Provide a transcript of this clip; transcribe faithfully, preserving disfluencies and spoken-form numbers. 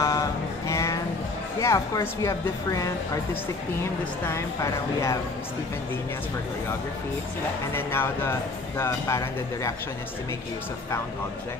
Um, and yeah, of course, we have different artistic team this time. Parang we have Stephen Viñas for choreography. And then now the, the parang the direction is to make use of found objects.